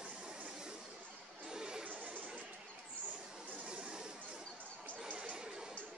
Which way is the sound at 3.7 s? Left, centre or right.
Centre.